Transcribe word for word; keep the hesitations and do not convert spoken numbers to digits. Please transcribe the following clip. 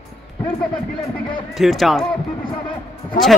फिर से पटकी लेंथ की गेंद फिर चार, छः।